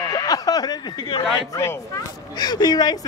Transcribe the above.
Oh, that nigga racist. He racist.